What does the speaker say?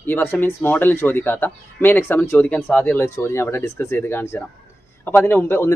ഈ വർഷം മീൻസ് മോഡലിൽ ചോദിക്കാത്ത മെയിൻ എക്സാമിന് ചോദിക്കാൻ സാധ്യതയുള്ള ഒരു ചോദ്യം ഞാൻ അവിടെ ഡിസ്കസ് ചെയ്ത് കാണിച്ചു തരാം. അപ്പോൾ അതിന് മുമ്പ് ഒന്ന്